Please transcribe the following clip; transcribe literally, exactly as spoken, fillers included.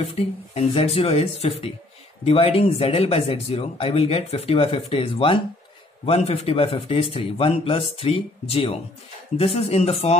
fifty and Z zero is fifty. Dividing Z L by Z zero, I will get fifty by fifty is one, one fifty by fifty is three, one plus three j ohm. This is in the form